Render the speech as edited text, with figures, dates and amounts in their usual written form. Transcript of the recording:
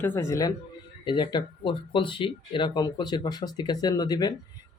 চাইছিলেন, এই যে একটা কলসি, এরকম কলসির পর স্বস্তিকা চিহ্ন দিবেন।